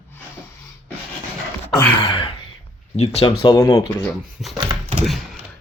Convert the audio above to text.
Gideceğim, salona oturacağım.